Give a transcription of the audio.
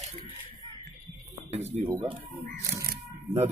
नहीं होगा। न।